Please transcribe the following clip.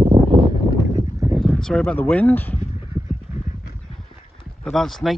Sorry about the wind, but that's